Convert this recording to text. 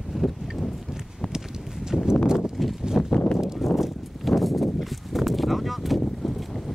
然后就。